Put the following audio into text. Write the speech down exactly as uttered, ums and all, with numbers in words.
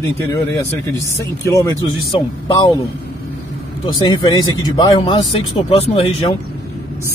Do interior aí a cerca de cem quilômetros de São Paulo. Estou sem referência aqui de bairro, mas sei que estou próximo da região.